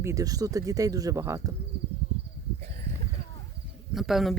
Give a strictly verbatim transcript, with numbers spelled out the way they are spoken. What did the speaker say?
Обідав, що тут дітей дуже багато. Напевно,